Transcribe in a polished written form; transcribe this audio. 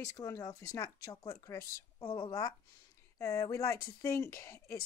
Killowen's Healthy Snack, chocolate crisps, all of that. We like to think it's